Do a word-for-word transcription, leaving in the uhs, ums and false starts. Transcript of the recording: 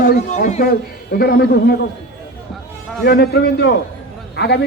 আজকে এখানে আমি ঘোষণা করছি। প্রিয় নেতৃবৃন্দ, আগামী।